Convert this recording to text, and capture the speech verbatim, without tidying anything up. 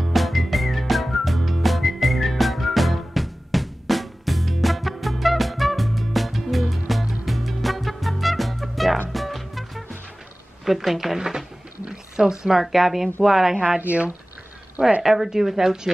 Yeah. Good thinking. You're so smart, Gabby. I'm glad I had you. What would I ever do without you?